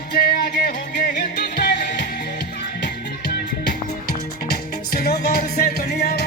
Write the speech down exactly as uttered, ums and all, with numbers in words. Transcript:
से आगे होंगे हिंदुस्तानी। सुनो गौर से दुनिया।